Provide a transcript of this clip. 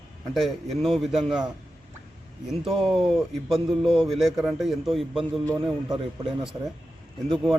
అంటే ఎన్నో విధంగా ఎంతో ఇబ్బందుల్లో విలేకరు అంటే ఎంతో ఇబ్బందుల్లోనే ఉంటారు ఎప్పుడైనా సరే. ఎందుకు?